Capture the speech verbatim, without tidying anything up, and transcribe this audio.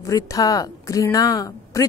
वृथा, घृणा,